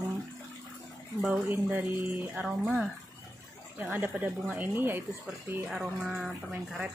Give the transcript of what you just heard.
Bauin dari aroma yang ada pada bunga ini, yaitu seperti aroma permen karet.